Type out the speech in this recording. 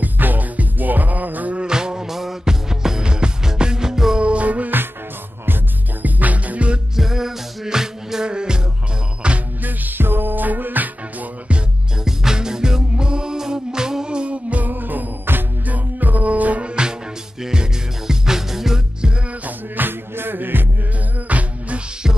Fuck what? I heard all my girls, you know it. When you're dancing, yeah, you show it. What? When you move, move, move, come on. You know it. Dance. When you're dancing, yeah, you show.